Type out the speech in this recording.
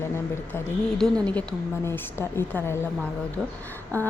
ಬಿಡ್ತಾಯಿದ್ದೀನಿ. ಇದು ನನಗೆ ತುಂಬಾ ಇಷ್ಟ ಈ ಥರ ಎಲ್ಲ ಮಾಡೋದು.